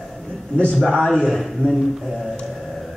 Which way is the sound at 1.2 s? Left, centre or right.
Centre.